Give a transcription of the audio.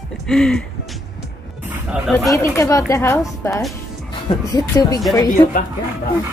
What do you think about the house, Bash? Is it too big for you? Backyard, huh?